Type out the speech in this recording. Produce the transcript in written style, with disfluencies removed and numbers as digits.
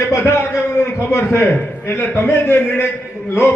એ બધા આગેવાનોને ખબર છે. એટલે તમે જે નિર્ણય લો.